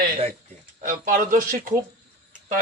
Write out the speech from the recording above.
পারদর্শী খুব।